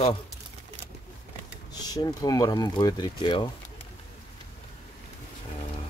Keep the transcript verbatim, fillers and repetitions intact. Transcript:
신품을 한번 보여드릴게요. 자.